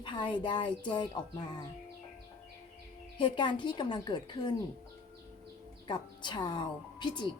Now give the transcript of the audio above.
ไพ่ได้แจ้งออกมา เหตุการณ์ที่กำลังเกิดขึ้น กับชาวพิจิก